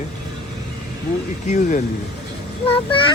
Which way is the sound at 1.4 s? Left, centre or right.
Left.